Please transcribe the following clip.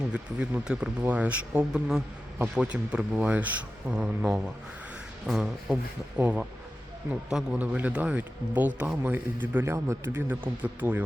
Відповідно, ти прибиваєш обн, а потім прибиваєш нова. Обн, ова. Ну, так вони виглядають, болтами і дюбелями тобі не комплектую.